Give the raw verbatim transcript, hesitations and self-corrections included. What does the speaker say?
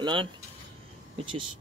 On, which is